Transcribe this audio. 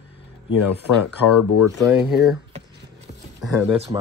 You know, front cardboard thing here. That's my